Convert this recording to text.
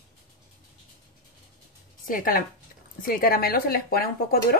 Si el caramelo se les pone un poco duro,